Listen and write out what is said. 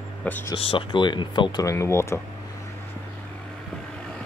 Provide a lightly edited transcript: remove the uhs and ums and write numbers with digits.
That's just circulating, filtering the water.